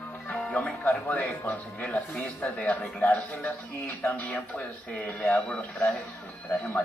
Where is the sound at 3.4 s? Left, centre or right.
Centre.